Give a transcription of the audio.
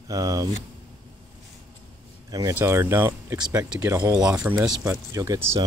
I'm going to tell her don't expect to get a whole lot from this, but you'll get